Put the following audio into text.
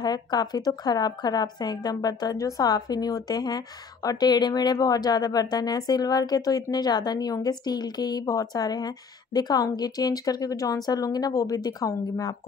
है। काफ़ी तो ख़राब ख़राब से एकदम बर्तन जो साफ़ ही नहीं होते हैं और टेढ़े मेढ़े बहुत ज़्यादा बर्तन हैं। सिल्वर के तो इतने ज़्यादा नहीं होंगे, स्टील के ही बहुत सारे हैं। दिखाऊंगी चेंज करके जौन सा लूँगी ना वो भी दिखाऊंगी मैं आपको।